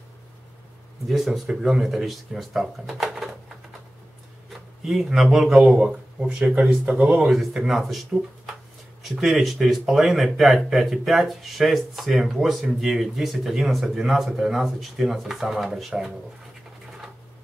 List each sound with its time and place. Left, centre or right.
1.0 s speech: centre
4.5 s a man's voice: centre